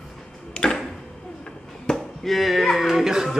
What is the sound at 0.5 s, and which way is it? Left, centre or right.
Tick-tock, centre.